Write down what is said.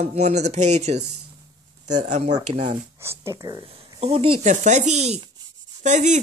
One of the pages that I'm working on. Stickers. Oh, neat. The fuzzy. Fuzzy.